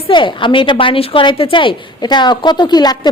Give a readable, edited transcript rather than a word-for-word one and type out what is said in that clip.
আমি এটা বার্নিশ করাইতে চাই, এটা কত কি লাগতে।